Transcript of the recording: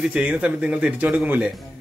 ഇത് ചെയ്യുന്ന സമയത്ത് നിങ്ങൾ തിരിച്ചുകൊടുക്കുമ്പില്ലേ,